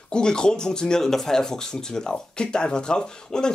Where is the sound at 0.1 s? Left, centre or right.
Centre.